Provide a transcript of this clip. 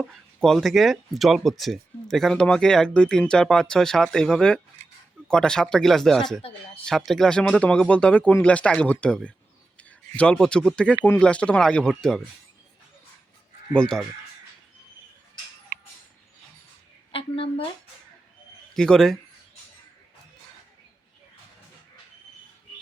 Call থেকে জল পড়ছে। এখানে তোমাকে 1 2 3 4 5 6 7 এইভাবে কটা, 7টা গ্লাস দেওয়া আছে। 7টা গ্লাস। 7টা গ্লাসের মধ্যে তোমাকে বলতে হবে কোন গ্লাসটা আগে ভরতে হবে। জল পড়ছে উপর থেকে, কোন গ্লাসটা তোমার আগে ভরতে হবে বলতে হবে। 1 নাম্বার। কি করে?